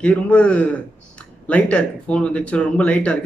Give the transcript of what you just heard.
ரொம்ப லைட்டாக இருக்குது ஃபோன் வந்து ஆக்சுவலாக ரொம்ப லைட்டாக இருக்குது.